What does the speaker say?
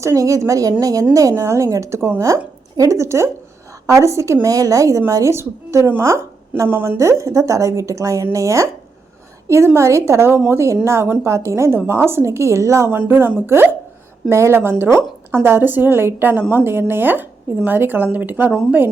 நீங்கள் இது மாதிரி எண்ணெய், எந்த எண்ணெய்னாலும் நீங்கள் எடுத்துக்கோங்க. எடுத்துகிட்டு அரிசிக்கு மேலே இது மாதிரி சுத்தமாக நம்ம வந்து இதை தடவி விட்டுக்கலாம் எண்ணெயை. இது மாதிரி தடவும் போது என்ன ஆகும்னு பார்த்தீங்கன்னா, இந்த வாசனைக்கு எல்லா வண்டும் நமக்கு மேலே வந்துடும். அந்த அரிசியும் லைட்டாக நம்ம அந்த எண்ணெயை இது மாதிரி கலந்து விட்டுக்கலாம். ரொம்ப.